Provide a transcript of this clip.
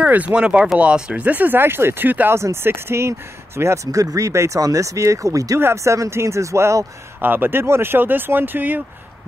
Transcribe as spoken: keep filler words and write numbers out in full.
Here is one of our Velosters. This is actually a two thousand sixteen, so we have some good rebates on this vehicle. We do have seventeens as well, uh, but did want to show this one to you.